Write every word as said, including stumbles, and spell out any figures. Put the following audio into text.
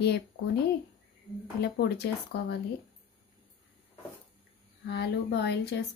వేపుకుని ఇలా పొడి చేసుకోవాలి. ఆలు బాయిల్ చేసుకు.